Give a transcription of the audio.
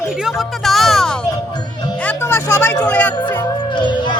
Video করতে দাও, এতবার সবাই চলে যাচ্ছে।